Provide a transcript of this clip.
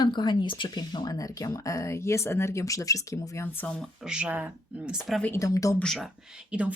Kochani, jest przepiękną energią. Jest energią przede wszystkim mówiącą, że sprawy idą dobrze, idą w